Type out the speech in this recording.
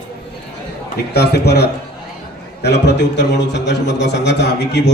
एक तास ते परत त्याला प्रतिउत्तर म्हणून संघर्ष मजगाव संघाचा विकी.